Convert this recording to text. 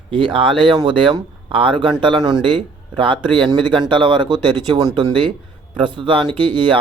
ఈ ఆలయం ఉదయం 6 గంటల నుండి రాత్రి 8 గంటల వరకు తెరిచి ఉంటుంది. ప్రస్తుతానికి ఈ.